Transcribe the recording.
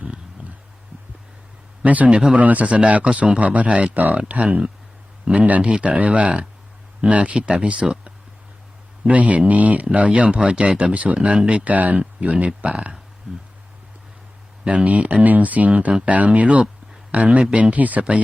แม้สมเด็จพระบรมศาสดาก็ทรงพอพระทัยต่อท่าน เหมือนดังที่ตรัสไว้ว่า นาคิตาภิกษุ ด้วยเหตุนี้เราย่อมพอใจต่อภิกษุนั้นด้วยการอยู่ในป่า ดังนี้อันหนึ่งสิ่งต่างๆมีรูปอันไม่เป็นที่สัพ